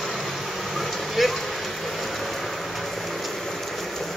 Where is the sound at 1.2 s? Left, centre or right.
Centre.